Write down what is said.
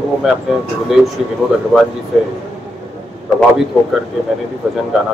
वो मैं अपने गुरुदेव श्री विनोद अग्रवाल जी से प्रभावित होकर के मैंने भी भजन गाना।